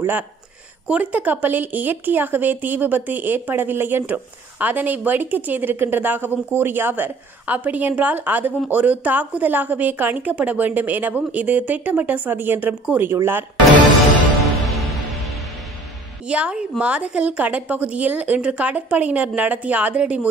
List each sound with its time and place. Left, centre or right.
0.8 s speech: centre
16.3 s speech: centre